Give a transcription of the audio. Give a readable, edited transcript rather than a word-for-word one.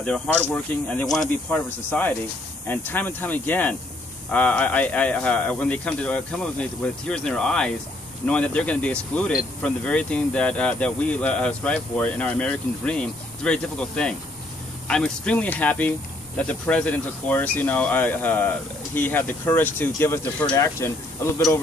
They're hardworking and they want to be part of our society. And time and time again, when they come up with me with tears in their eyes, knowing that they're going to be excluded from the very thing that we strive for in our American dream, it's a very difficult thing. I'm extremely happy that the president, of course, he had the courage to give us deferred action a little bit over.